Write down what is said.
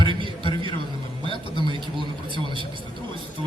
перевіреними методами, які були напрацьовані ще після Другої світової.